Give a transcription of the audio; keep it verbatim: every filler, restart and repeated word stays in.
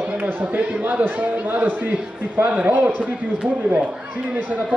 Prema štafeti mladosti i Kvarner. Ovo će biti uzbudljivo. Čini mi se da